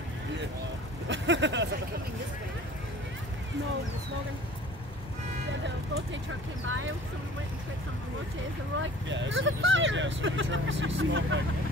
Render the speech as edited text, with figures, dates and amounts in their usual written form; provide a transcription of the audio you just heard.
Yeah. It's like coming this way. No, the smoking. The elote truck came by, so we went and took some elotes, and we're like, Yeah, there's a fire! Yeah, so we turn, we see smoke, like,